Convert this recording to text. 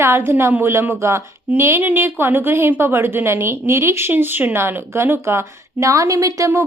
ప్రార్థన మూలముగా నేను నీకు అనుగ్రహింపబడుదునని నిరీక్షించుచున్నాను గనుక నా నిమిత్తము.